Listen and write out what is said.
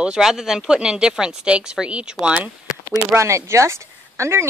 Rather than putting in different stakes for each one, we run it just underneath.